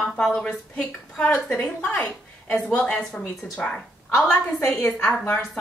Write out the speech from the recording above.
My followers pick products that they like as well as for me to try. All I can say is I've learned so